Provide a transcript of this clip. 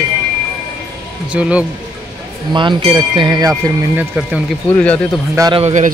जो लोग मान के रखते हैं या फिर मिन्नत करते हैं उनकी पूरी हो जाती है। तो भंडारा वगैरह।